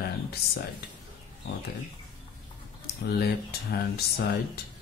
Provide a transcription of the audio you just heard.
Hand side, অতএব left hand side.